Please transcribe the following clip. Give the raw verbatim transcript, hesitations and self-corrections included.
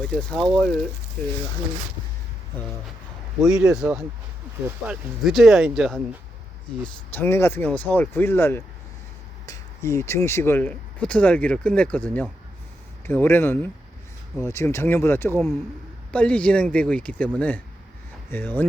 이제 사월 한 어, 오일에서 한 빨, 늦어야 이제 한 이 작년 같은 경우 사월 구일 날 이 증식을 포트 달기를 끝냈거든요. 그래서 올해는 어, 지금 작년보다 조금 빨리 진행되고 있기 때문에 예,